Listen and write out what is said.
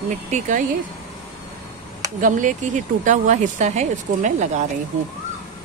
मिट्टी का ये गमले की ही टूटा हुआ हिस्सा है, इसको मैं लगा रही हूँ।